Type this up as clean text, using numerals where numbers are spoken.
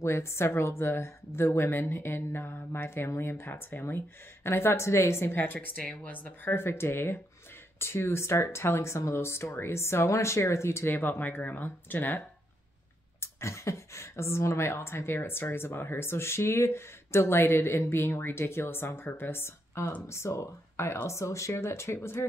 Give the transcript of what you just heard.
With several of the women in my family and Pat's family. And I thought today, St. Patrick's Day, was the perfect day to start telling some of those stories. So I want to share with you today about my grandma, Jeanette. This is one of my all-time favorite stories about her. So she delighted in being ridiculous on purpose. So I also share that trait with her.